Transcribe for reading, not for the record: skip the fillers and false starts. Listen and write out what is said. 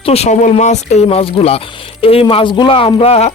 সবল মাছ এই মাছগুলা। আমরা।